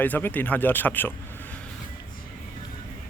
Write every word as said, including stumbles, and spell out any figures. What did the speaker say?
Price হবে তিন হাজার সাতশো।